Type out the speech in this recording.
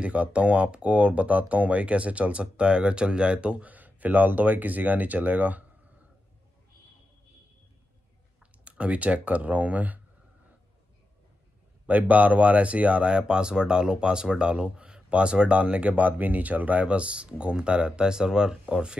दिखाता हूँ आपको और बताता हूँ भाई कैसे चल सकता है, अगर चल जाए तो। फ़िलहाल तो भाई किसी का नहीं चलेगा। अभी चेक कर रहा हूँ मैं भाई, बार बार ऐसे ही आ रहा है, पासवर्ड डालो पासवर्ड डालो, पासवर्ड डालने के बाद भी नहीं चल रहा है, बस घूमता रहता है सर्वर। और फिर।